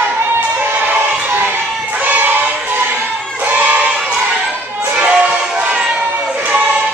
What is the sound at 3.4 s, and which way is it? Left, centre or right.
Crowd, right.